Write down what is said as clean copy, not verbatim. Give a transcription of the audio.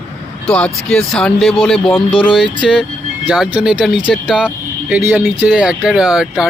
তো আজকে সানডে বলে বন্ধ রয়েছে, যার জন্য এটা নিচেরটা এরিয়া, নিচে একটা।